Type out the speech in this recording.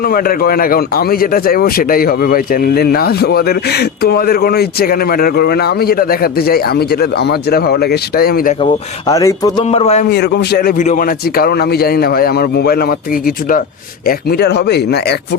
Matter করে না, কারণ আমি যেটা চাইবো সেটাই হবে ভাই চ্যানেলে। না তোমাদের তোমাদের কোনো ইচ্ছে এখানে ম্যাটার করবে না। আমি যেটা দেখাতে চাই, আমার যেটা ভালো লাগে সেটাই আমি দেখাবো। আর এই প্রথমবার ভাই আমি এরকম স্টাইলে ভিডিও বানাচ্ছি, কারণ আমি জানি না ভাই আমার মোবাইল আমার থেকে কিছুটা 1 মিটার হবে না 1 ফুট।